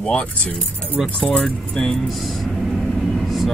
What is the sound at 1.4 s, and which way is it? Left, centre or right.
Speech, centre.